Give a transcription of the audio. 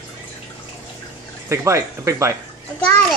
Take a bite, a big bite. I got it.